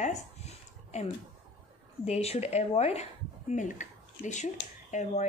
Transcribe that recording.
As M. They should avoid milk. They should avoid.